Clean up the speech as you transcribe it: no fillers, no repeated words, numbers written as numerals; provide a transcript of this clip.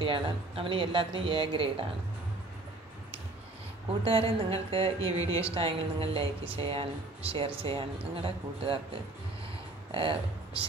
അവന് എല്ലാത്തിനും എ ഗ്രേഡാണ്. കൂട്ടുകാരെ, നിങ്ങൾക്ക് ഈ വീഡിയോ ഇഷ്ടമായെങ്കിൽ നിങ്ങൾ ലൈക്ക് ചെയ്യാനും ഷെയർ ചെയ്യാനും നിങ്ങളുടെ കൂട്ടുകാർക്ക്.